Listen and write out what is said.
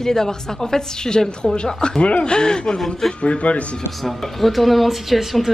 D'avoir ça. En fait, j'aime trop, genre. Voilà, je pouvais pas laisser faire ça. Retournement de situation.